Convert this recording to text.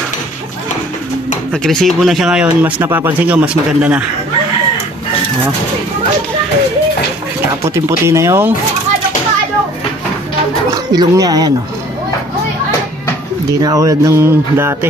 Agresibo na siya ngayon, mas napapansin ko, mas maganda na. Oh. Tsaka puting-puti na yung ilong niya, ayan oh. Hindi na ulad ng dati.